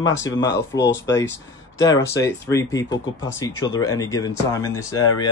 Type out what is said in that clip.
Massive amount of floor space. Dare I say it, three people could pass each other at any given time in this area.